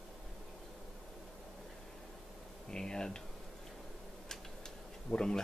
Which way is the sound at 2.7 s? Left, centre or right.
Centre.